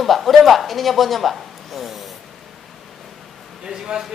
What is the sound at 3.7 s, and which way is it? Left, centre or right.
Speech, centre.